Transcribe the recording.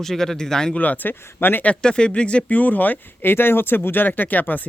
কুশিকাটা ডিজাইনগুলো আছে। মানে একটা ফেব্রিক যে পিওর হয় এটাই হচ্ছে বোঝার একটা ক্যাপাসিটি।